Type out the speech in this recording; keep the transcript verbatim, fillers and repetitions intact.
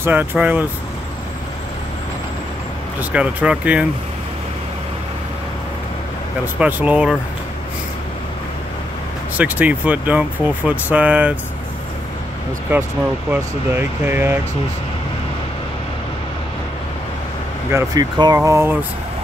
Side trailers. Just got a truck in. Got a special order. sixteen foot dump, four foot sides. This customer requested the A K axles. Got a few car haulers.